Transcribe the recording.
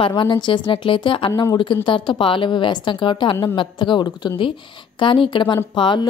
పరమాన్నం చేసినట్లయితే అన్నం ఉడికిన తర్వాత పాలు అవి వేస్తాం కాబట్టి అన్నం మెత్తగా ఉడుకుతుంది. కానీ ఇక్కడ మనం పాలు